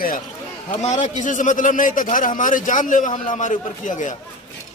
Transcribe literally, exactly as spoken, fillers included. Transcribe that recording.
गया। हमारा किसी से मतलब नहीं था, घर हमारे जानलेवा हमला हमारे ऊपर किया गया।